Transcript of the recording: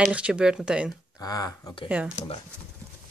Eindigt je beurt meteen. Ah, oké. Ja. Vandaar.